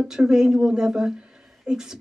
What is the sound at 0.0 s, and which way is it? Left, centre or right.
Speech, centre.